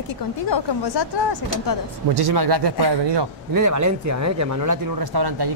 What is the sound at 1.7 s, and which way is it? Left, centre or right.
Speech, left.